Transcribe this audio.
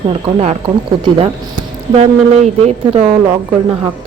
ಮಾಡ್ಕೊಂಡು ಆಡ್ಕೊಂಡು ಕೂತಿದ್ದ. ಅದಾದಮೇಲೆ ಇದೇ ಥರ ವ್ಲಾಗ್ಗಳನ್ನ ಹಾಕ್ತಾ.